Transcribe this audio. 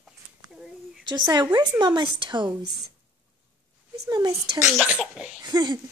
Josiah, where's Mama's toes? Where's Mama's toes?